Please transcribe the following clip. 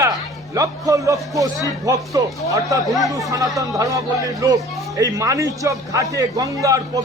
লক্ষ লক্ষ শিব ভক্ত অর্থাৎ হিন্দু সনাতন ধর্মাবলম্বী লোক এই মানিকচক ঘাটে গঙ্গার।